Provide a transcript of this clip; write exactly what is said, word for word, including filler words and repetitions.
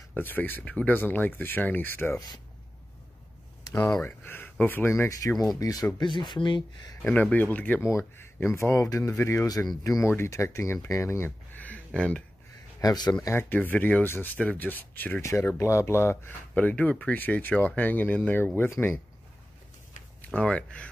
Let's face it, who doesn't like the shiny stuff? All right. Hopefully next year won't be so busy for me, and I'll be able to get more involved in the videos and do more detecting and panning and, and have some active videos instead of just chitter chatter blah blah. But I do appreciate y'all hanging in there with me. All right.